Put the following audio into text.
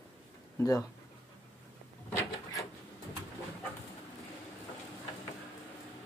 ଯାଅ।